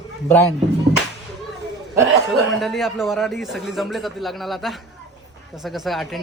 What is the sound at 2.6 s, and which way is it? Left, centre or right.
A man's voice, centre.